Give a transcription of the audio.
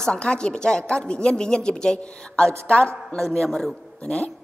សង្ខារជាបច្ច័យឲ្យកើតវិញ្ញាណ វិញ្ញាណជាបច្ច័យឲ្យកើតនៅនាមរូប ឃើញទេ?